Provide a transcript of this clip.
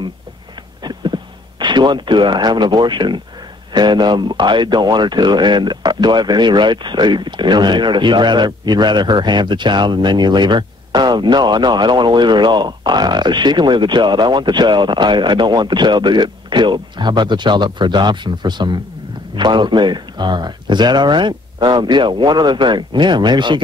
She wants to have an abortion, and I don't want her to. And do I have any rights? You know, Right. You'd rather her have the child and then you leave her? No, I don't want to leave her at all. She can leave the child. I want the child. I don't want the child to get killed. How about the child up for adoption for some... Fine with me. All right. Is that all right? Yeah, one other thing. Yeah, maybe she